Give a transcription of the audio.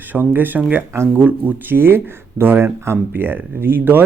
সঙ্গে সঙ্গে আঙুল উঁচিয়ে ধরেন আম্পায়ার। হৃদয়।